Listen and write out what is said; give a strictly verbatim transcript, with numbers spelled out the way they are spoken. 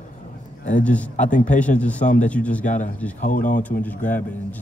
And it just, I think patience is something that you just gotta just hold on to and just grab it and just.